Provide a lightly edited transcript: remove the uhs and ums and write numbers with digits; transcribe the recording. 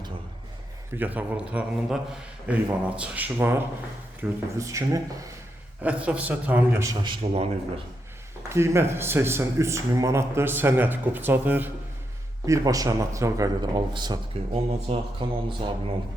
Otağı. Bu yataq otağının da eyvana çıxışı var. Gördüyünüz kimi. Ətraf isə tam yaşayışlı olan evlər. Qiymət 83 min manatdır. Sənəd kupçadır. Birbaşa notarial qaydada alqı-satqı olunacaq. Kanalımıza abunə olub.